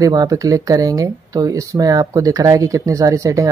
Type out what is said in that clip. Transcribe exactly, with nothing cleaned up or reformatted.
वहाँ पे क्लिक करेंगे तो इसमें आपको दिख रहा है कि कितनी सारी सेटिंग।